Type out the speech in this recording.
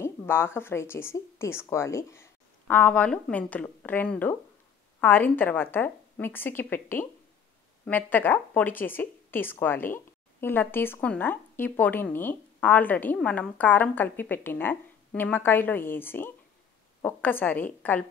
బాగా ఫ్రై చేసి తీసుకోవాలి. ఆవాలు మెంతులు రెండు ఆరిన తర్వాత మిక్సీకి పెట్టి మెత్తగా పొడి చేసి తీసుకోవాలి. ఇలా తీసుకున్న ఈ పొడిని ఆల్రెడీ మనం కారం కలిపి పెట్టిన నిమ్మకాయలో వేసి ఒక్కసారి కలిపి.